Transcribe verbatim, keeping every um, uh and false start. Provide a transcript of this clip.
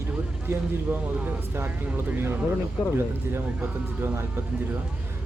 ഇരുപത്തിയഞ്ച് രൂപ മുതൽ സ്റ്റാർട്ടിങ്ങുള്ള തുണികളുണ്ട് കേട്ടോ. ഇരുപത്തഞ്ച് രൂപ, മുപ്പത്തഞ്ച് രൂപ, നാൽപ്പത്തഞ്ച് രൂപ.